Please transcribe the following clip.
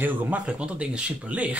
Heel gemakkelijk, want dat ding is super licht.